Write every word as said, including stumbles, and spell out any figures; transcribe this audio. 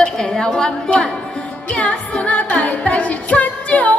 会啊圆满，子孙啊代代是传。